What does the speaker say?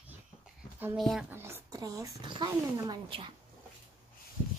Mamayang alas 3, kakain na naman siya.